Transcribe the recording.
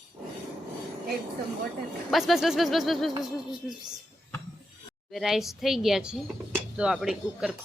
Add some water. બસ બસ બસ બસ બસ બસ બસ બસ બસ બસ બસ. Rice થઈ ગયા છે, તો આપણે કુકર.